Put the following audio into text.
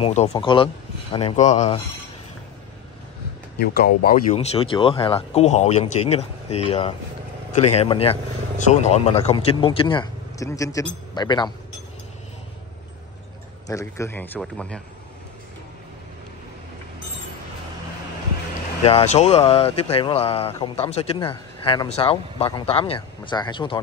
Mô tô phân khối lớn, anh em có nhu cầu bảo dưỡng, sửa chữa hay là cứu hộ vận chuyển gì đó thì cứ liên hệ mình nha. Số điện thoại mình là 0949 nha, 999 775. Đây là cái cửa hàng số của mình nha. Và số tiếp theo đó là 0869 ha, 256 308 nha. Mình xài hai số điện thoại.